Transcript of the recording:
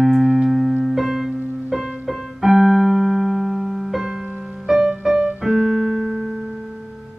(no speech)